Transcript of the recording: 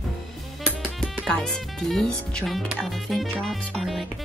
Guys, these Drunk Elephant drops are like